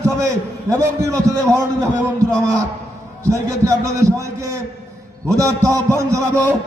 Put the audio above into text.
হবে এবং নির্বাচনে ভরাডুবি হবে বন্ধুরা আমার। সেই ক্ষেত্রে আপনাদের সবাইকে উদাত্ত আহ্বান জানাবো।